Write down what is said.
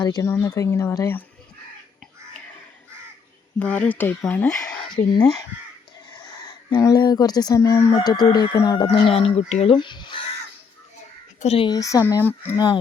പറിക്കണമെന്നൊക്കെ ഇങ്ങനെ പറയാം. വേറൊരു ടൈപ്പാണ്. പിന്നെ ഞങ്ങൾ കുറച്ച് സമയം മുറ്റത്തൂടെയൊക്കെ നടന്നു, ഞാനും കുട്ടികളും കുറേ സമയം.